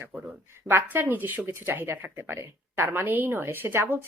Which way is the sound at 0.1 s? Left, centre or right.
Centre.